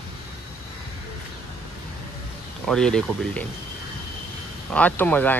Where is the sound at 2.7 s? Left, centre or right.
Centre.